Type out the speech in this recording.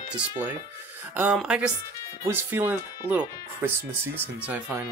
Display. I just was feeling a little Christmassy since I finally